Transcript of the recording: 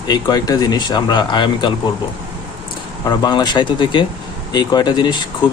এই কয়েকটা জিনিস আমরা আগামীকাল পড়ব। আমরা বাংলা সাহিত্য থেকে এই কয়টা জিনিস খুবই।